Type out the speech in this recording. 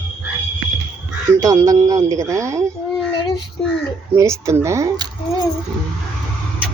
ఎంతో అందంగా ఉంది కదా. మెరుస్తుంది. మెరుస్తుందా?